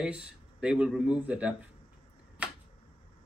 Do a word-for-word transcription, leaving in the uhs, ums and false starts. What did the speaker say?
They will remove the D A P.